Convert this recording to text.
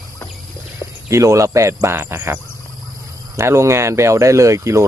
กิโลละ8 บาทนะครับ นะโรงงานไปเอาได้เลยกิโล